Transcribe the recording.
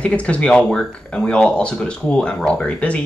I think it's because we all work and we all also go to school and we're all very busy.